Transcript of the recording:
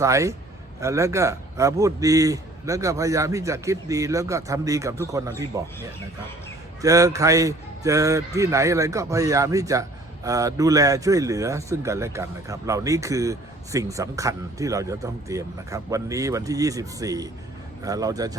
ส แล้วก็พูดดีแล้วก็พยายามที่จะคิดดีแล้วก็ทำดีกับทุกคนดังที่บอกเนี่ยนะครับ เจอใครเจอที่ไหนอะไรก็พยายามที่จะ ดูแลช่วยเหลือซึ่งกันและกันนะครับ เหล่านี้คือสิ่งสำคัญที่เราจะต้องเตรียมนะครับ วันนี้วันที่ 24 เราจะ